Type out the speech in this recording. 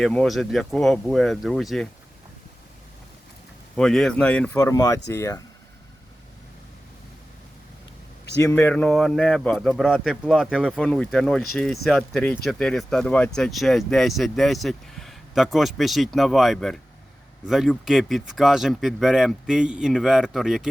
Може, для кого буде, друзі, полезна інформація. Всім мирного неба, добра, тепла, телефонуйте 063 426 10 10. Також пишіть на Viber. Залюбки підскажемо, підберемо той інвертор, який.